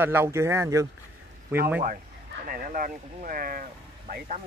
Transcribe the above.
Lên lâu chưa hả anh Dương? Nguyên mấy rồi. Cái này nó lên cũng 7-8.